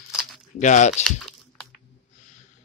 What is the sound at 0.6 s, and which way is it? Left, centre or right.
Speech, left.